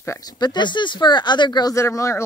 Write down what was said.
But this is for other girls that are more